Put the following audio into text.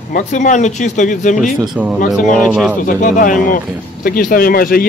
Максимально чисто від землі, Queste sono le uova максимально чисто. Delle lumache. Закладаємо в такі ж самі майже.